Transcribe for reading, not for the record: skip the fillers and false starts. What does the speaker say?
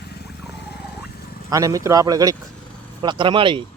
અને મિત્રો, આપણે ઘડીક થોડાક રમાડવી.